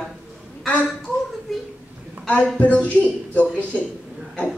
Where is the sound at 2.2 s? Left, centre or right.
Left.